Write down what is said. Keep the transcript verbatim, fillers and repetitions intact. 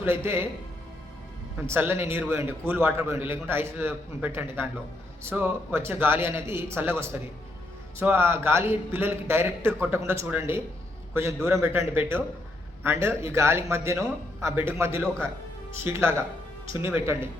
అయితే చల్లని నీరు పోయండి, కూల్ వాటర్ పోయండి, లేకుంటే ఐస్ పెట్టండి దాంట్లో. సో వచ్చే గాలి అనేది చల్లగా వస్తుంది. సో ఆ గాలి పిల్లలకి డైరెక్ట్ కొట్టకుండా చూడండి, కొంచెం దూరం పెట్టండి బెడ్. అండ్ ఈ గాలికి మధ్యను ఆ బెడ్కి మధ్యలో ఒక షీట్ లాగా చున్నీ పెట్టండి.